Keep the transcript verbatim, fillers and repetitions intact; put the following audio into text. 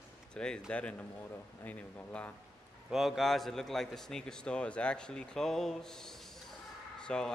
Today is dead in the mall though. I ain't even gonna lie. Well guys, it looked like the sneaker store is actually closed. So.